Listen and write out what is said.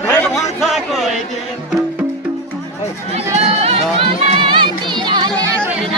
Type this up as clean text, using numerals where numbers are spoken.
हुन्छ कोही दिन।